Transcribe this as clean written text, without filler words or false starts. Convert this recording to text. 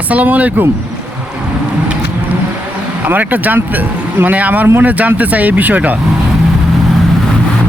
আসসালামু আলাইকুম। আমার একটা জানতে, মানে আমার মনে জানতে চাই এই বিষয়টা।